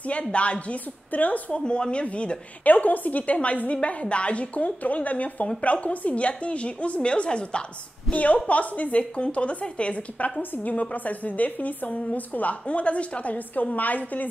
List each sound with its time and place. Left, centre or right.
0.0 s a woman's voice: left
1.5 s speech: left
2.6 s a woman's voice: left
8.1 s a woman's voice: left